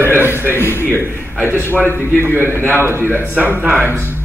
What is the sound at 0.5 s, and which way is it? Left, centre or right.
Speech, left.